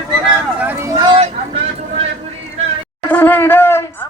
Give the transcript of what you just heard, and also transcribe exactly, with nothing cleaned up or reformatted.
ভুলি নাই।